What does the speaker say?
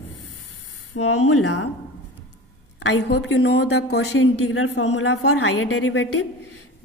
formula. I hope you know the Cauchy integral formula for higher derivative.